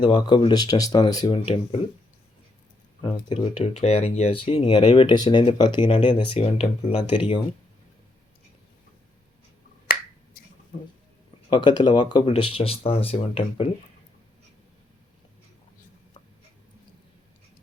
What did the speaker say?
Walkable distance தான் அந்த Sivan temple. திருவொற்றியூரில் இறங்கியாச்சு. நீங்கள் ரயில்வே ஸ்டேஷன்லேருந்து பார்த்தீங்கனாலே அந்த சிவன் டெம்பிள்லாம் தெரியும். பக்கத்தில் வாக்கபிள் டிஸ்டன்ஸ் தான் அந்த சிவன் டெம்பிள்.